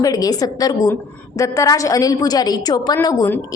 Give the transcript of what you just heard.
बेडगे 70 गुण, दत्तराज अनिल पुजारी 54 गुण.